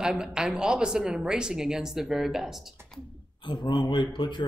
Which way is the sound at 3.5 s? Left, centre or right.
Left.